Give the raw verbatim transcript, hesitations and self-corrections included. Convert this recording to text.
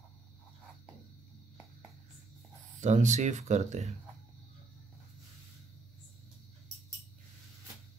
तनसीफ करते हैं।